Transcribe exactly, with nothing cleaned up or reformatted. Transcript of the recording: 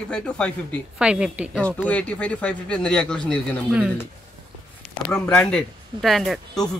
Five to five fifty. Five fifty. Two eighty five to five fifty நிறைய collection இருக்கு நம்ம இதில். அப்புறம் branded. Branded. Two.